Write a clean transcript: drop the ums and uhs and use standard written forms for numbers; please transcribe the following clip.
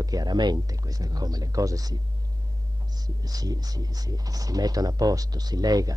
Chiaramente queste, come le cose si mettono a posto, si lega.